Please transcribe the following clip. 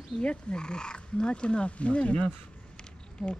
Yetmedi. Not enough. Not enough.